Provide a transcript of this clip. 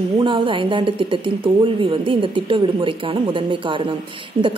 மூணாவது ஐந்தாண்டு திட்டத்தின் தோல்வி வந்து இந்த திட்ட விடுமுறைக்கான முதன்மை காரணம். இந்த